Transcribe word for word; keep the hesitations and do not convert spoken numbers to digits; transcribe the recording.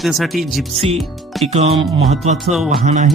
त्यासाठी जिप्सी एक महत्त्वाचं वाहन आहे.